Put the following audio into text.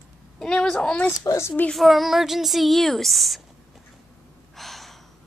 And it was only supposed to be for emergency use.